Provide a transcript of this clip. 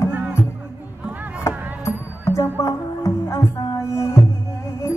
จะไปอาศัย